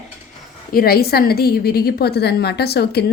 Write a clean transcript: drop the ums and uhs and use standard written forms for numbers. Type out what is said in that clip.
ఈ రైస్ అన్నది విరిగిపోతుంది అనమాట. సో కింద.